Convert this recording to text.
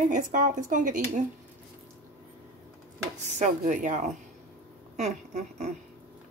It's gonna get eaten. Looks so good, y'all.